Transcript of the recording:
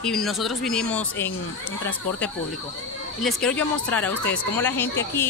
Y nosotros vinimos en transporte público. Y les quiero yo mostrar a ustedes cómo la gente aquí.